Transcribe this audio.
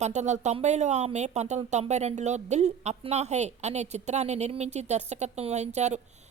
1990లో ఆమె 1992లో దిల్ అప్నా హై అనే చిత్రాన్ని నిర్మించి దర్శకత్వం వహించారు.